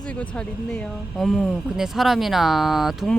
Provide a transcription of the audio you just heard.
가지고 잘 있네요. 어머, 근데 사람이나 동물.